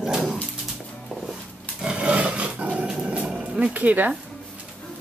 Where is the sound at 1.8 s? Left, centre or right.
Centre.